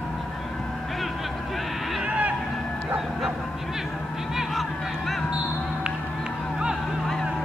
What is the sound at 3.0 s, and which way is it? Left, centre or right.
Bow-wow, centre.